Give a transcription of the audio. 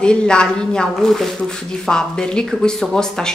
Della linea waterproof di Faberlic, questo costa